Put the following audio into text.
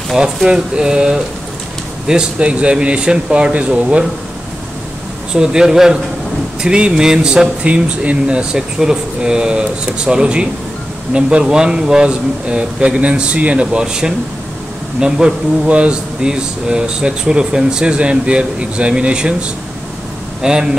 After this, the examination part is over. So there were three main sub-themes in sexology. Number one was pregnancy and abortion. Number two was these sexual offenses and their examinations. And